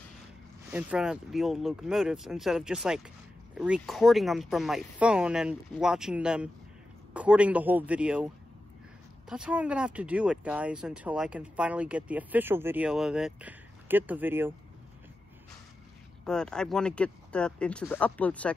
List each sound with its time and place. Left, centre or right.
0.7 s speech: centre
9.3 s speech: centre
16.3 s speech: centre